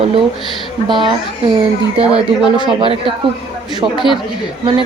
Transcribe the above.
বলো বা দিদা দাদু বলো, সবার একটা খুব শখের মানে।